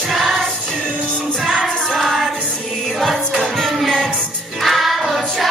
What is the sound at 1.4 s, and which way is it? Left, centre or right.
Music, centre.